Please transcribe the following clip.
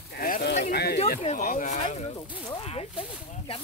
Thấy cái trước kia bộ thấy nó đụng nữa,